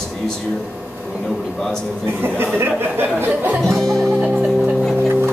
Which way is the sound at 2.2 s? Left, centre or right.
Right.